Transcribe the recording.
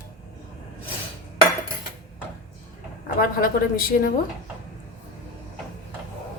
আবার ভালো করে মিশিয়ে নেব।